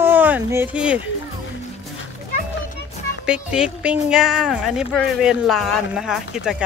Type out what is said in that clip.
นี่ที่ ปิกนิกปิ้งย่าง อันนี้บริเวณลานนะคะ กิจกรรม